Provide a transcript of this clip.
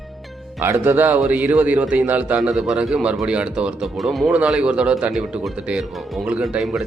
அடுத்ததாக ஒரு 20-25 நாள் தாண்டினது பிறகு மறுபடியும் அடுத்த உரத்தை போடுவோம். 3 நாளைக்கு ஒரு தடவை தண்ணி விட்டு கொடுத்துட்டே இருப்போம். உங்களுக்கும் டைம்.